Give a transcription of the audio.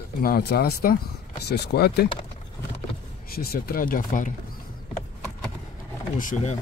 Înalță asta, se scoate și se trage afară. Ușurel.